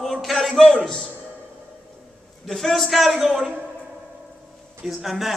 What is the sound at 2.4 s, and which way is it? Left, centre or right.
A man's voice, centre.